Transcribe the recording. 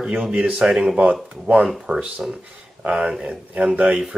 You'll be deciding about one person. And if